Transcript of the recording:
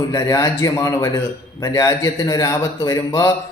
രാജ്യമാണ് വലുത്. അപ്പം രാജ്യത്തിനൊരാപത്ത് വരുമ്പോൾ